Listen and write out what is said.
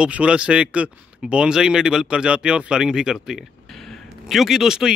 खूबसूरत से एक बॉन्जाई में डेवलप कर जाते हैं और फ्लावरिंग भी करती है। क्योंकि दोस्तों